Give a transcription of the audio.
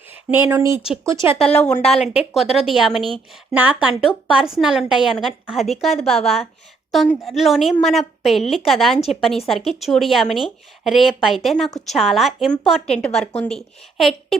నేను నీ చిక్కు చేతల్లో ఉండాలంటే కుదరదు యామిని, నాకంటూ పర్సనల్ ఉంటాయి అనగా, అది కాదు బావా, తొందరలోనే మన పెళ్ళి కదా అని చెప్పనేసరికి, చూడు యామిని, రేపైతే నాకు చాలా ఇంపార్టెంట్ వర్క్ ఉంది, ఎట్టి